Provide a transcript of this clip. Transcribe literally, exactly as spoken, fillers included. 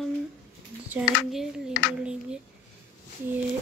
हम जाएंगे, लीवर लेंगे ये।